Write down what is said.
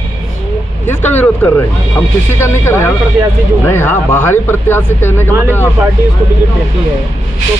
किसका विरोध कर रहे हैं हम? किसी का नहीं कर रहे हैं। प्रत्याशी जो नहीं, हाँ, बाहरी प्रत्याशी कहने का मतलब पार्टी उसको टिकट देती है तो।